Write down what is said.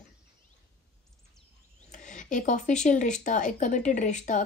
एक ऑफिशियल रिश्ता, एक कमिटेड रिश्ता।